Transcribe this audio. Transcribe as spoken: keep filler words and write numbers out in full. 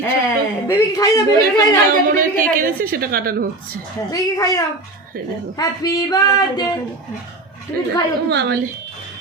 বেবিকে খাই দাও, বেবিকে খাই দাও। মনের কেক এনেছে, সেটা কাটানো হচ্ছে। বেবিকে খাই দাও। Happy birthday. ও বাবালে।